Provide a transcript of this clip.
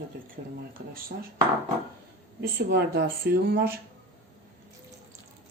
Döküyorum arkadaşlar. Bir su bardağı suyum var.